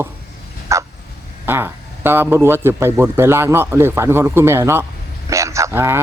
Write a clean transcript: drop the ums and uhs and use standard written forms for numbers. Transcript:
ครับ แต่ว่าบ่รู้ว่าจะไปบนไปล่างเนาะ เลขฝันของคุณแม่เนาะ แม่นครับ